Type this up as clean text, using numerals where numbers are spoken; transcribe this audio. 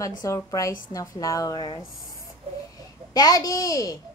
Mag-surprise na flowers. Daddy!